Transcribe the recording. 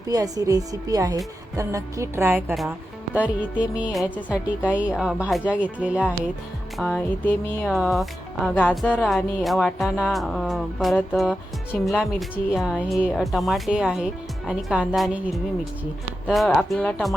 अशी रेसिपी आहे, तर नक्की ट्राय करा. तर इथे मी याच्यासाठी काही भाज्या घेतलेल्या आहेत. इथे मी गाजर आणि वाटाणा, परत शिमला मिरची, हे टमाटे आहे आणि कांदा आणि हिरवी मिरची. तर आपल्याला.